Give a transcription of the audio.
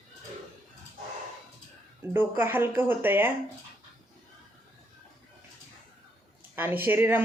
डोकं हलकं होतं या आणि शरीरा.